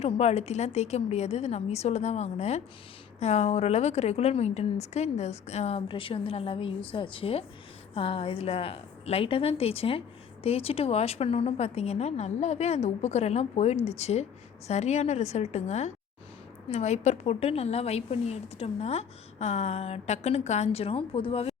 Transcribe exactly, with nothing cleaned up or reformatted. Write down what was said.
ரொம்ப அழுத்திலாம் தேய்க்க முடியாது. இது நான் மீஷோவில் தான் வாங்கினேன். ஓரளவுக்கு ரெகுலர் மெயின்டெனன்ஸ்க்கு இந்த ப்ரஷ் வந்து நல்லாவே யூஸ் ஆச்சு. இதில் லைட்டாக தான் தேய்ச்சேன். தேய்ச்சிட்டு வாஷ் பண்ணோன்னு பார்த்தீங்கன்னா நல்லாவே அந்த உப்பு கரையெல்லாம் போயிருந்துச்சு. சரியான ரிசல்ட்டுங்க. இந்த வைப்பர் போட்டு நல்லா வைப் பண்ணி எடுத்துட்டோம்னா டக்குன்னு காஞ்சிரும். பொதுவாகவே.